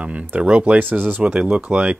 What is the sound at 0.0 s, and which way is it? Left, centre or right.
Speech, right.